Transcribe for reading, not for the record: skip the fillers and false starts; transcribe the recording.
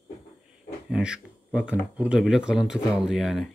Yani şu, bakın burada bile kalıntı kaldı yani.